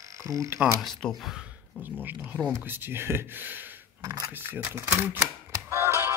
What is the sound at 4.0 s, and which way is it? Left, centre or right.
Speech, right.